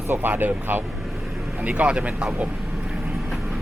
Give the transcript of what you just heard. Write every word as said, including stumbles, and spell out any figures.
โซฟาเดิมเขา อันนี้ก็จะเป็นเตาอบ